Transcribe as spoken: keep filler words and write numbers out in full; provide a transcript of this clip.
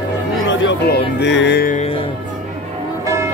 Uno di Blondie.